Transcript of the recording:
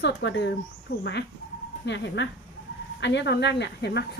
สดกว่าเดิมถูกไหม เนี่ยเห็นไหม อันนี้ตอนแรกเนี่ยเห็นไหม